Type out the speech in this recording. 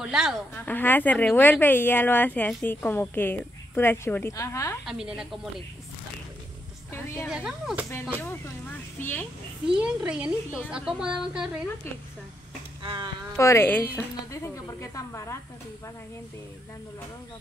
Lado. Ajá, se revuelve y ya lo hace así como que pura chibolita. Ajá. A mi nena como le gustan los rellenitos. ¿Qué día hagamos? Vendimos hoy más 100. 100 rellenitos. ¿A cómo daban cada rellenito? Ah, por eso. Y nos dicen que por qué tan barato si va la gente dándolo a dos.